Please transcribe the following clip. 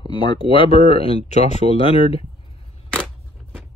Mark Webber and Joshua Leonard.